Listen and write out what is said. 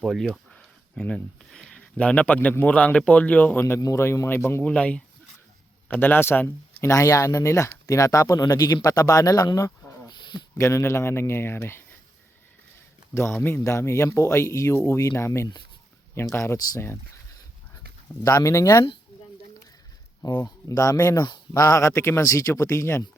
Repolyo. Ganun. Lalo na pag nagmura ang repolyo o nagmura yung mga ibang gulay, kadalasan, hinahayaan na nila. Tinatapon o nagiging pataba na lang, no? Ganun na lang ang nangyayari. Dami, ang dami. Yan po ay iuuwi namin. Yung carrots na yan. Ang dami na niyan. Oh, ang dami, no? Makakatikim ang Sitio Puti niyan.